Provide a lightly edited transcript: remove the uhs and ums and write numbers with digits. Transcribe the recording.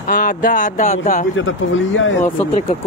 А, да. Может быть, это повлияет. Вот, смотри, какой.